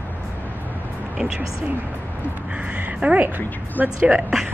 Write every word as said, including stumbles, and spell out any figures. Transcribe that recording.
Interesting. All right, Creatures. Let's do it.